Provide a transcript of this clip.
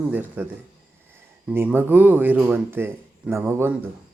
ಇರ್ತದೆ. ನಿಮಗೂ ಇರುವಂತೆ ನಮಗೊಂದು.